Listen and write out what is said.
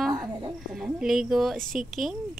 Ligo si King.